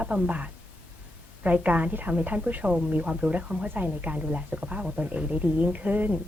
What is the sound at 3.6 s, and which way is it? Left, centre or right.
A woman's voice, right.